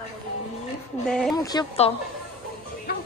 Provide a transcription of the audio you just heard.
네. 너무 귀엽다.